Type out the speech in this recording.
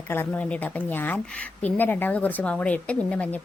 കളറിന് വേണ്ടിയിട്ട്. അപ്പം ഞാൻ പിന്നെ രണ്ടാമത് കുറച്ച് മുളകും കൂടെ ഇട്ട് പിന്നെ മഞ്ഞ.